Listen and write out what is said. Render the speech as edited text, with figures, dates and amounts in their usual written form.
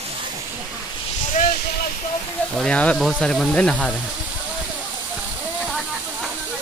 और यहाँ पे बहुत सारे बंदे नहा रहे हैं।